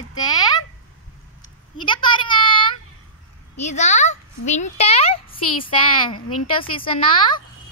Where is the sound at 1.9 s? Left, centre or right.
Centre.